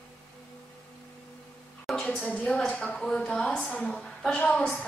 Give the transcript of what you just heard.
Хочется делать какую-то асану, пожалуйста.